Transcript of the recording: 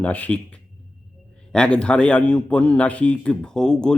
একধারে আমি উপন্যাসিক, ভৌগোলিক।